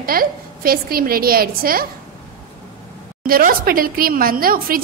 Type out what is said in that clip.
Face cream ready ஆயிடுச்சு. இந்த rose petal cream வந்து ஃப்ரிட்ஜ்.